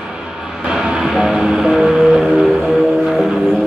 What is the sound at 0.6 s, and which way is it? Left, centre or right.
Music, centre.